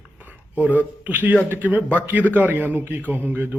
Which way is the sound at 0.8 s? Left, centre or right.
Right.